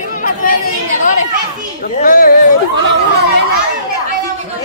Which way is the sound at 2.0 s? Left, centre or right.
Left.